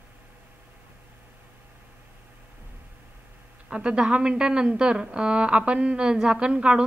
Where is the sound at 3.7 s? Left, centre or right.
Centre.